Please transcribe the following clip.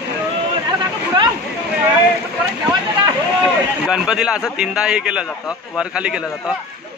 गणपतीला असं तीनदा हे केलं जातं, वरखाली केलं जातं.